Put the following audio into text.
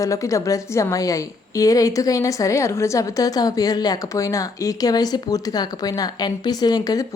డబ్బులు అయితే జమ అయ్యాయి. ఏ రైతుకైనా సరే అర్హుల జాబితాలో తమ పేరు లేకపోయినా, ఈకేవైసీ పూర్తి కాకపోయినా, ఎన్పీసీ లింక్ అనేది.